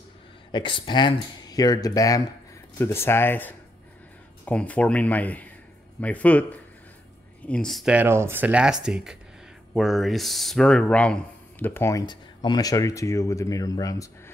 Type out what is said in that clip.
Expand here the band to the side, conforming my foot, instead of Silastic, where it's very round, the point. I'm gonna show it to you with the medium browns.